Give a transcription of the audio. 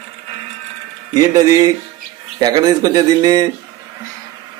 ఏంటది? ఎక్కడ తీసుకొచ్చా దీన్ని?